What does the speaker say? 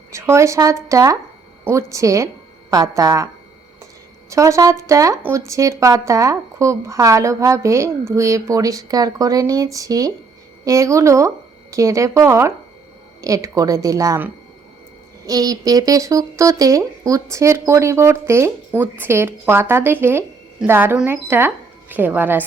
6-7টা উচ্ছের পাতা। 6-7টা উচ্ছের পাতা খুব ভালোভাবে ধুয়ে পরিষ্কার করে নিয়েছি। এগুলো কেটে পর এড করে দিলাম। এই পেঁপে শুক্তোতে উচ্ছের পরিবর্তে উচ্ছের পাতা দিলে দারুণ একটা ফ্লেভার আসে।